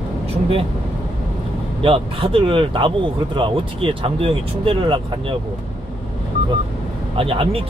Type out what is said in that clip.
충대? 야, 다들 나보고 그러더라. 어떻게 장도영이 충대를 갔냐고. 아니, 안 믿.